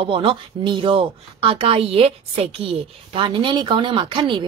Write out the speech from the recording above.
ပေါ့နော်။နီတော့အာကာကြီးရဲ့ဆက်ကီရဲ့ဒါနည်းနည်းလေးခေါင်းထဲမှာခတ်နေပေ